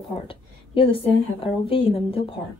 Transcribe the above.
Part. Here the sand have LV in the middle part.